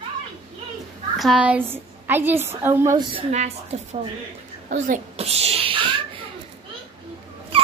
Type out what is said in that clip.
'Cause I just almost smashed the phone. I was like, psh.